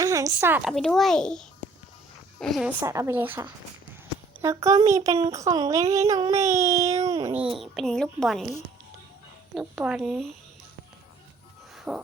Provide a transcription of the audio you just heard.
อาหารสัตว์เอาไปด้วย อาหารสัตว์เอาไปเลยค่ะ แล้วก็มีเป็นของเล่นให้น้องแมว นี่เป็นลูกบอล ลูกบอล โห